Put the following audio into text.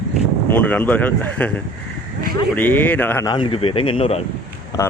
3 நண்பர்கள், அப்படியே 4 பேர். எங்கே இன்னொரு ஆள்.